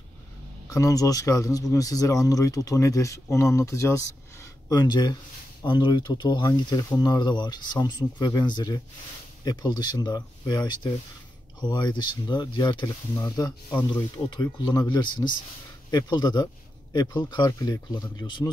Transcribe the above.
Kanalımıza hoş geldiniz. Bugün sizlere Android Auto nedir onu anlatacağız. Önce Android Auto hangi telefonlarda var? Samsung ve benzeri, Apple dışında veya işte Huawei dışında diğer telefonlarda Android Auto'yu kullanabilirsiniz. Apple'da da Apple CarPlay kullanabiliyorsunuz.